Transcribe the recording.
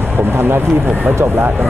ผมทำหน้าที่ผมก็จบแล้ว